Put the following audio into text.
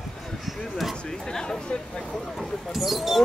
Good, Lexi.